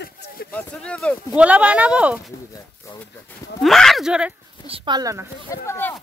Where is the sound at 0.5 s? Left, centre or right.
Centre.